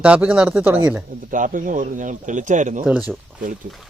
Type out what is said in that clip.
Tapping നടത്തി തുടങ്ങിയില്ലേ? Tapping ഞങ്ങൾ തെളിച്ചായിരുന്നു. തെളിച്ചു. തെളിച്ചു.